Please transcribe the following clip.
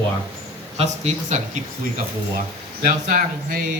เขา speak ภาษาอังกฤษคุยกับวัว แล้วสร้างให้